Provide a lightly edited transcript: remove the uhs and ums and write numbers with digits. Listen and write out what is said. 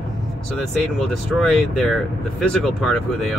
So that Satan will destroy the physical part of who they